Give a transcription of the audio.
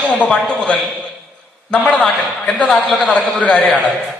മുമ്പ് പണ്ട് മുതൽ നമ്മുടെ നാട്ടിൽ, എന്റെ നാട്ടിലൊക്കെ നടക്കുന്ന ഒരു കാര്യമാണ്.